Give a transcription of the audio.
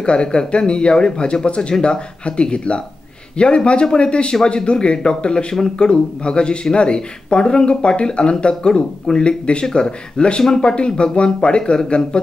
कार्यकर्त्यांनी यावेळी भाजपचा झेंडा हाती घेतला. यावेळी भाजप नेते शिवाजी दुर्गे, डॉक्टर लक्ष्मण कडू, भागाजी शिनारे, पांडुरंग पाटील, अनंता कडू, कुंडलिक देशकर, लक्ष्मण पाटील, भगवान पाडेकर, गणपत.